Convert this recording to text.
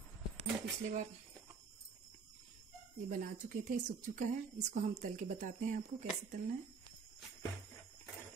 हम पिछले बार ये बना चुके थे, सूख चुका है। इसको हम तल के बताते हैं आपको कैसे तलना है।